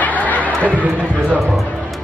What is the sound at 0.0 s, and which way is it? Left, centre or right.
Chatter, left.